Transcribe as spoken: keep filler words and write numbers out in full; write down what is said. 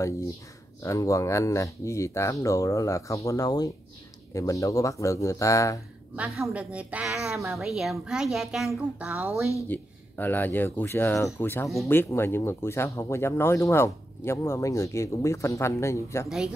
Anh Hoàng Anh nè với dì Tám đồ đó là không có nói thì mình đâu có bắt được người ta. Bắt không được người ta mà bây giờ phá gia căn cũng tội. À, là giờ cô cô Sáu cũng biết mà, nhưng mà cô Sáu không có dám nói đúng không? Giống mấy người kia cũng biết phanh phanh đó nhưng sao? Thì.